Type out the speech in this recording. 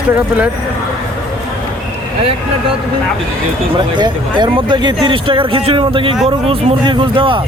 টাকা প্লেট। এর মধ্যে কি 30 টাকার খিচুড়ির মধ্যে কি গরু গোস মুরগির গোস দেওয়া?